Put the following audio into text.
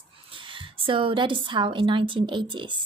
So that is how in 1980s.